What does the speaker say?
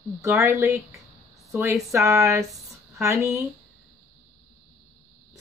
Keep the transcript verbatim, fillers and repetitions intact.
Garlic, soy sauce, honey.